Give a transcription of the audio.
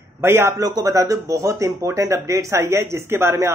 भाई आप लोग को बता दूं बहुत इंपॉर्टेंट अपडेट्स आई है जिसके बारे में।